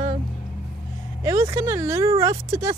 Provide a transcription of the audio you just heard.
It was kind of a little rough to that.